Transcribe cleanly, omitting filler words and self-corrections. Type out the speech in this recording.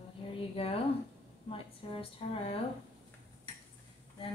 Here you go, Light Seer's Tarot. Then